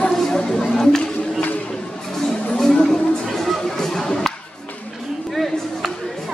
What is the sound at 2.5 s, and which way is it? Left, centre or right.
Music, centre.